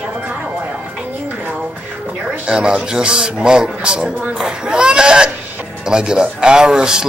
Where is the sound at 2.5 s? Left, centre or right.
Centre.